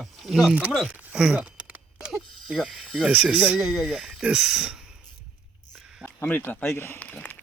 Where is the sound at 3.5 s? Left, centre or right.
Centre.